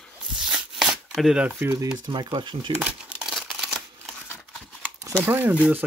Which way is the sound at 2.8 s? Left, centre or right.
Centre.